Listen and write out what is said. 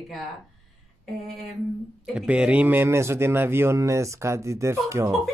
Περίμενες ότι να βιώνες κάτι τέτοιο?